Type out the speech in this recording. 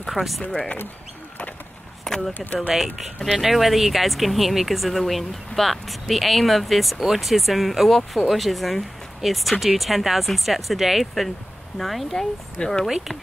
Across the road. So look at the lake. I don't know whether you guys can hear me because of the wind, but the aim of this A Walk for Autism is to do 10,000 steps a day for 9 days or a week.